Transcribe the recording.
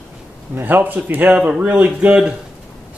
And it helps if you have a really good